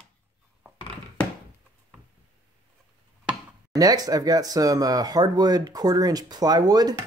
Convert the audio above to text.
Next, I've got some hardwood 1/4 inch plywood.